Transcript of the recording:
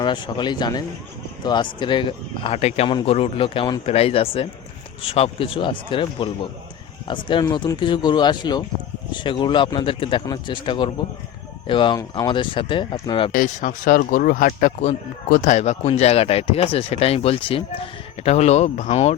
আপনারা সকলেই জানেন। তো আজকের হাটে কেমন গরু উঠলো, কেমন প্রাইস আছে, সব কিছু আজকের বলবো। আজকের নতুন কিছু গরু আসলো, সেগুলো আপনাদেরকে দেখানোর চেষ্টা করব এবং আমাদের সাথে আপনারা এই সাংসার গরুর হাটটা কোথায় বা কোন জায়গাটায়, ঠিক আছে, সেটা আমি বলছি। এটা হলো ভাঙড়।